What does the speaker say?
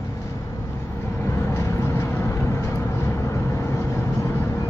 (no speech)